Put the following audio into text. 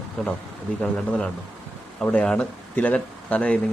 കേട്ടോ. അത് ഈ കാണുന്ന രണ്ട് നില കണ്ടോ, അവിടെയാണ് തിലകൻ തലയിൽ.